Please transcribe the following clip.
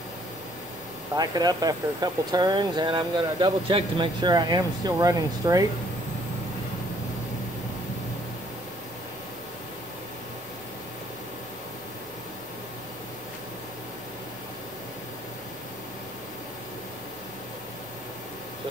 Back it up after a couple turns, and I'm going to double check to make sure I am still running straight.